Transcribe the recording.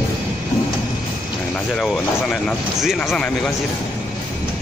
拿下来，我拿上来，直接拿上来没关系的。